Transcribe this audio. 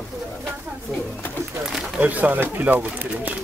Efsane pilavlı pirinç.